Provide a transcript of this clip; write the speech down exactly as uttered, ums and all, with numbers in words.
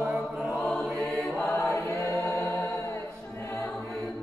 Проливаєш.